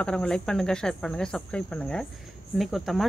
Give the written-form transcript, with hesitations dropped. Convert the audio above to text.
பார்க்குறவங்க லைக் பண்ணுங்கள், ஷேர் பண்ணுங்கள், சப்ஸ்கிரைப் பண்ணுங்கள். இன்றைக்கி ஒரு தமாஷ்.